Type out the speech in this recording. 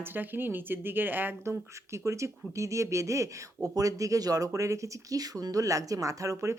রাখিনি, নিচের দিকের একদম কী করেছি খুঁটি দিয়ে বেঁধে ওপরের দিকে জড়ো করে রেখেছি। কি সুন্দর লাগছে মাথার ওপরে।